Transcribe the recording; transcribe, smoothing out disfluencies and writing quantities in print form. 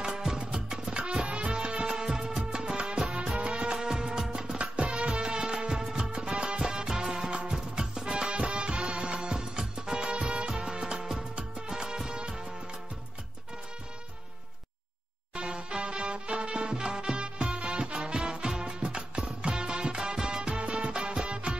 (no speech)